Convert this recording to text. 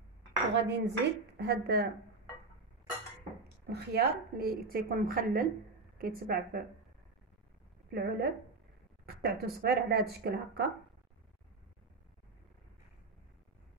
وغادي نزيد هاد الخيار اللي تيكون مخلل كيتباع في العلب، قطعته صغير على هاد الشكل هكا.